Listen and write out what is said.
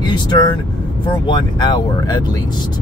Eastern for 1 hour at least.